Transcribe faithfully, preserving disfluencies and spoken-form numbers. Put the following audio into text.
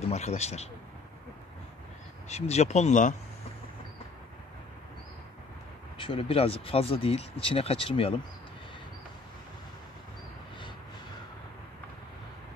Arkadaşlar. Şimdi Japonla şöyle birazcık, fazla değil, içine kaçırmayalım.